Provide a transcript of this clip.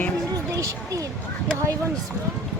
Kunduz değişik değil. Bir hayvan ismi.